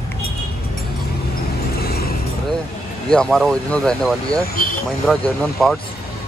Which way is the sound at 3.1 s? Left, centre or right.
Centre.